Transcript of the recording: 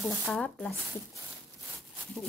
Naka-plastic. Hindi.